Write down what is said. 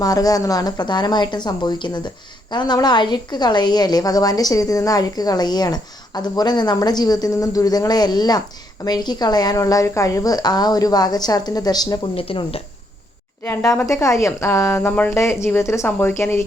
മാറുക എന്നുള്ളതാണ് പ്രധാനമായിട്ടും സംഭവിക്കുന്നത്. കാരണം നമ്മൾ അഴുക്ക് കളയുകയല്ലേ, ഭഗവാന്റെ ശരീരത്തിൽ നിന്ന് അഴുക്ക് കളയുകയാണ്. അതുപോലെ തന്നെ നമ്മുടെ ജീവിതത്തിൽ നിന്നും ദുരിതങ്ങളെയെല്ലാം മെഴുക്കി കളയാനുള്ള ഒരു കഴിവ് ആ ഒരു വാകച്ചാർത്തിന്റെ ദർശന പുണ്യത്തിനുണ്ട്. രണ്ടാമത്തെ കാര്യം, നമ്മളുടെ ജീവിതത്തിൽ സംഭവിക്കാനിരിക്കുന്ന.